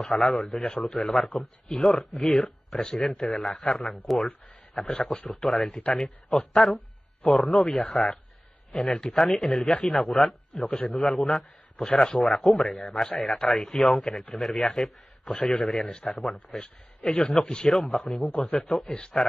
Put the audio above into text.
Hablado, el dueño absoluto del barco, y Lord Gear, presidente de la Harland Wolff, la empresa constructora del Titanic, optaron por no viajar en el Titanic en el viaje inaugural, lo que sin duda alguna pues era su obra cumbre, y además era tradición que en el primer viaje pues ellos deberían estar. Bueno, pues ellos no quisieron bajo ningún concepto estar.